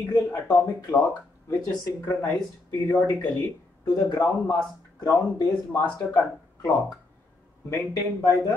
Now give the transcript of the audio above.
Integral atomic clock, which is synchronized periodically to the ground-based master clock maintained by the